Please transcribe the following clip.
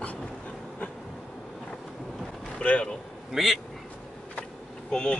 これやろ。右。ここも。